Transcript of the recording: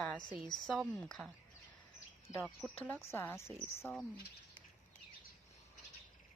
สีส้มค่ะ ดอกพุทธรักษาสีส้ม